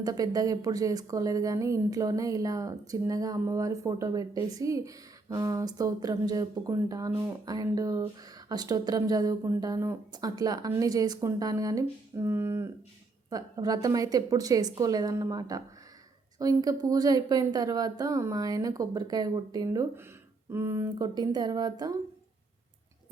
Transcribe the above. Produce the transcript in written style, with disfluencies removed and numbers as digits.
అంత పెద్దగా ఎప్పుడు చేసుకోలేదు కానీ ఇంట్లోనే ఇలా చిన్నగా అమ్మవారి ఫోటో పెట్టేసి స్తోత్రం జరుపుకుంటాను అండ్ అష్టోత్తరం చదువుకుంటాను. అట్లా అన్నీ చేసుకుంటాను కానీ వ్రతం అయితే ఎప్పుడు చేసుకోలేదన్నమాట. సో ఇంకా పూజ అయిపోయిన తర్వాత మా ఆయన కొబ్బరికాయ కొట్టిండు. కొట్టిన తర్వాత.